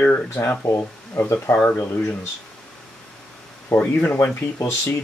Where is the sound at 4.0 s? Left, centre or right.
Left.